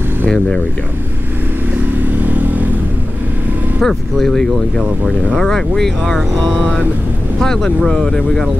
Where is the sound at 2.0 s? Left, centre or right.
Right.